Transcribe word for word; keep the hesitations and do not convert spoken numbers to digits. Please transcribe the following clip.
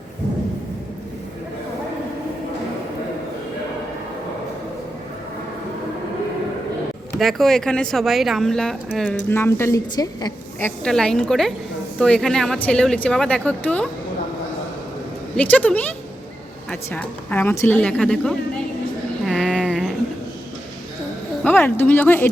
দেখো এখানে সবাই রামলা নামটা লিখছে এক একটা লাইন করে। তো এখানে আমার ছেলেও লিখছে। বাবা দেখো একটু, লিখছো তুমি? আচ্ছা, আর আমার ছেলের লেখা দেখো। হ্যাঁ বাবা, তুমি যখন।